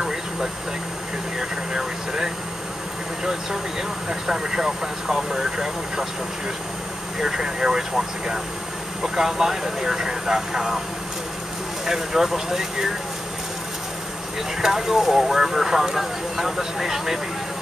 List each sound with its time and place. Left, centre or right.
0.0 s air conditioning: centre
1.7 s speech: centre
4.1 s speech: centre
7.2 s speech: centre
9.0 s speech: centre
11.8 s speech: centre
14.6 s speech: centre